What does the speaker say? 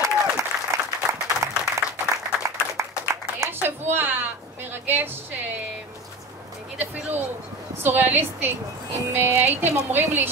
היה שבוע מרגש, נגיד אפילו סוריאליסטי, אם הייתם אומרים לי.